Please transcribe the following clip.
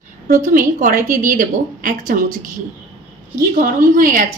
প্রথমেই কড়াইতে দিয়ে দেব 1 চামচ ঘি। ঘি গরম হয়ে গেছে।